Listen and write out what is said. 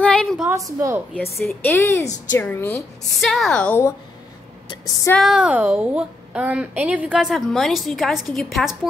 Not even possible. Yes, it is, Jeremy. So, any of you guys have money so you guys can get passports?